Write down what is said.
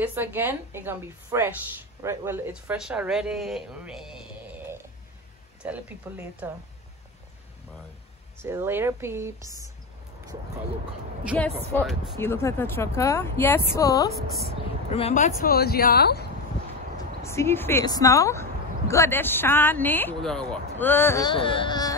This again, it's gonna be fresh, right? Well, it's fresh already. Tell the people later. Bye. See you later, peeps. Trucker look. Yes, folks. You look like a trucker. Yes, folks. Remember I told y'all. See his face now? Good as shiny. What?